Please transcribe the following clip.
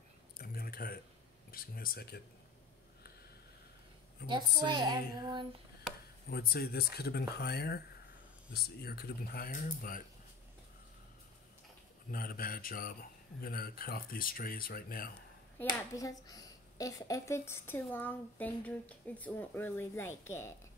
I'm gonna cut it. Just give me a second. Just wait, everyone. I would say this could have been higher. This ear could have been higher, but not a bad job. I'm gonna cut off these strays right now. Yeah, because if it's too long, then your kids won't really like it.